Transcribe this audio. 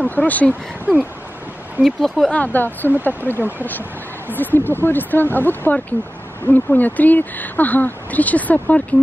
Там хороший, ну, неплохой. А, да, все, мы так пройдем, хорошо. Здесь неплохой ресторан, а вот паркинг. Не понял, 3 часа паркинг.